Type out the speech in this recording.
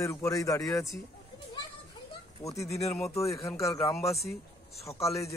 উপরেই দাঁড়িয়ে আছি। প্রতিদিনের মতো এখানকার গ্রামবাসী সকালে।